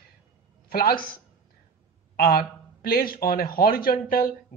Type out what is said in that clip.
Flasks are placed on a horizontal